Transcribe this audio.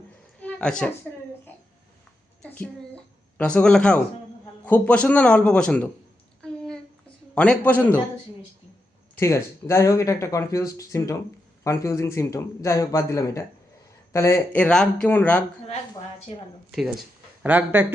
আচ্ছা, রসগোল্লা খাও? খুব পছন্দ না অল্প পছন্দ? অনেক পছন্দ। ঠিক আছে, যাই হোক, এটা একটা confused symptom, confusing symptom, যাই হোক বাদ দিলাম এটা। তাহলে এ রাগ কেমন? রাগ ঠিক আছে, রাগটা একটু।